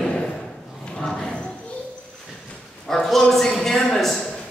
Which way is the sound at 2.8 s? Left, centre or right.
Centre.